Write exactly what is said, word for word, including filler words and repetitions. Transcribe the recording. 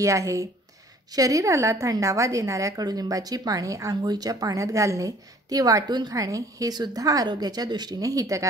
आहे. शरीराला थंडावा देणाऱ्या कडुलिंबाची पाने आंघोळीच्या पाण्यात घालणे, ती वाटून खाणे हे सुद्धा आरोग्याच्या दृष्टीने हितकारक.